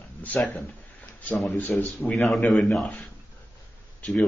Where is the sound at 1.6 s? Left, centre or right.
Left.